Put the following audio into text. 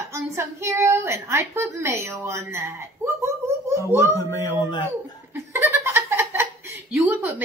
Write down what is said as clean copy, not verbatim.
Unsung hero, and I'd put mayo on that. Woo, woo, woo, woo, I would put mayo on that. You would put